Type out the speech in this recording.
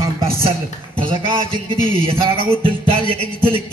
አምባሰል ተዘጋጅ እንግዲህ የተራራው ድልዳል የቅኝት ልክ።